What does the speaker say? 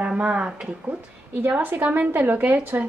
Llama Cricut. Y ya básicamente lo que he hecho es